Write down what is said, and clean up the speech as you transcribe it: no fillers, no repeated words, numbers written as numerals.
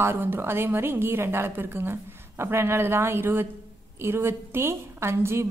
6 வந்துடும். அதே மாதிரி இங்கேயும் 2ஆல் பெருக்குங்க. அப்புறம் என்ன எழுதலாம்? 25.